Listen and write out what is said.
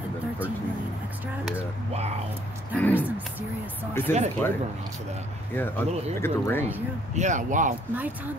And then 13 million extract. Yeah. Wow. That is some serious sauce. I got an ear burn off of that. Yeah, I get the ring. Yeah, wow. My tongue.